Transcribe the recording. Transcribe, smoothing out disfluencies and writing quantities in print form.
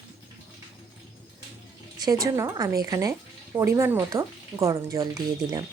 সেজন্য আমি এখানে পরিমাণ মতো গরম জল দিয়ে দিলাম।